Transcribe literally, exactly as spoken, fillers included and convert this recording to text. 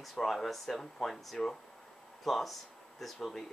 For i O S seven point zero plus, this will be.